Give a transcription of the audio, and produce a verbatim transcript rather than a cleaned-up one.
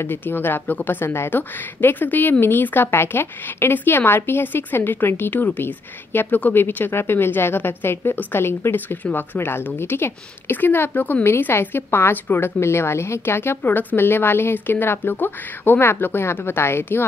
देती हूँ अगर आप लोग को पसंद आए तो। देख सकते हो ये मिनीज़ का पैक है एंड इसकी एमआरपी है six hundred twenty two rupees. ये आप लोग को बेबी चक्रा पे मिल जाएगा वेबसाइट पे, उसका लिंक भी डिस्क्रिप्शन बॉक्स में डाल दूंगी, ठीक है। इसके अंदर आप लोग को मिनी साइज़ के पांच प्रोडक्ट मिलने वाले हैं। क्या क्या प्रोडक्ट्स मिलने वाले हैं इसके अंदर आप लोग को, वो मैं आप लोग को यहाँ पे बता देती हूँ।